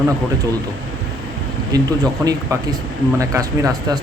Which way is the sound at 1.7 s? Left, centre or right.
Centre.